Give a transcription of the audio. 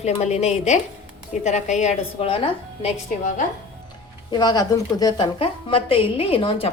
ಫ್ಲೇಮಲ್ಲಿನೇ ಇದೆ. ಈ ಥರ ಕೈ ಆಡಿಸ್ಕೊಳ್ಳೋಣ. ನೆಕ್ಸ್ಟ್ ಇವಾಗ ಅದನ್ನು ಕುದಿಯೋ ತನಕ ಮತ್ತೆ ಇಲ್ಲಿ ಇನ್ನೊಂದು.